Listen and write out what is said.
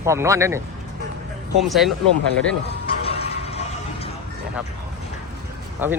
พร้อมนอนเด้อนี่ ห่มใส่ร่มหันแล้วเด้อนี่ นะครับ เอาพี่